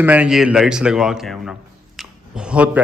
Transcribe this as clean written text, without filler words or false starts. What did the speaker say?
मैं ये लाइट्स लगवा के आया हूँ ना, बहुत।